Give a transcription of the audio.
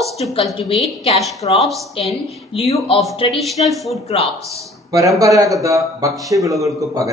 To cultivate cash crops in lieu of traditional food crops. പരമ്പരാഗത ഭക്ഷ്യവിളകൾക്ക്.